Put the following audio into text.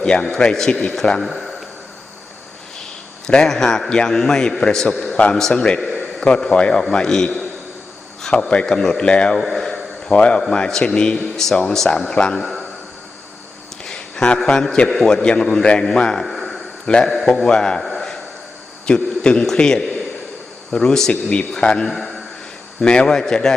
อย่างใกล้ชิดอีกครั้ง และหากยังไม่ประสบความสำเร็จก็ถอยออกมาอีก เข้าไปกำหนดแล้ว ถอยออกมาเช่นนี้ 2-3 ครั้ง หากความเจ็บปวดยังรุนแรงมาก และพบว่าจุดตึงเครียดรู้สึกบีบคั้น แม้ว่าจะได้